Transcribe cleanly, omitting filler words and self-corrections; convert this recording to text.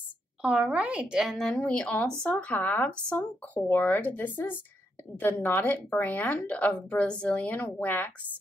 All right, and then we also have some cord. This is the Knot It brand of Brazilian wax